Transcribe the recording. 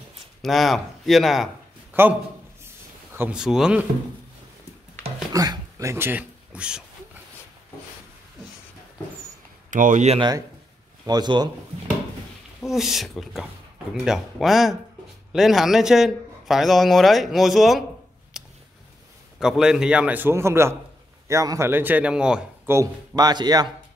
Nào, yên nào. Không. Không xuống. Lên trên. Ngồi yên đấy. Ngồi xuống. Ui, con cọc cứng đầu quá. Lên hẳn lên trên. Phải rồi, ngồi đấy, ngồi xuống. Cọc lên thì em lại xuống không được. Em cũng phải lên trên em ngồi cùng ba chị em.